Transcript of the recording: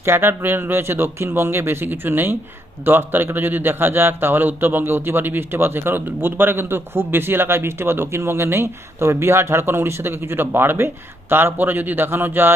Scattered rain রয়েছে দক্ষিণবঙ্গে, বেশি কিছু নেই। 10 তারিখটা যদি দেখা যাক তাহলে উত্তরবঙ্গে অতি ভারী বৃষ্টিপাত, সেখানে বুধবারে কিন্তু খুব বেশি এলাকায় বৃষ্টিপাত দক্ষিণবঙ্গে নেই, তবে বিহার, ঝাড়খণ্ড, উড়িষ্যা থেকে কিছুটা বাড়বে। তারপরে যদি দেখানো যায়।